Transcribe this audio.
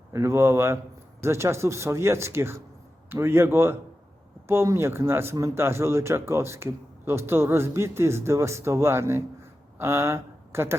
Lwowa. Za czasów sowieckich jego pomnik na cmentarzu Łyczakowskim został rozbity, zdewastowany, a